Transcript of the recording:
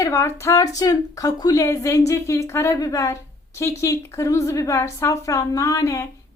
Var. Tarçın, kakule, zencefil, karabiber, kekik, kırmızı biber, safran, nane,